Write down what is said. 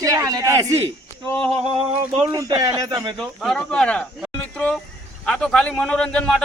80. ઓહો, બહુ લૂંટાયા લે તમે તો. બરોબર. મિત્રો, આ તો ખાલી મનોરંજન માટે.